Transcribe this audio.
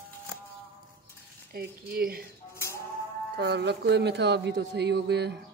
एक ये थोड़ा लकवे में था, अभी तो सही हो गया।